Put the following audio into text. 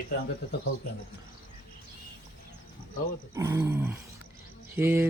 हे.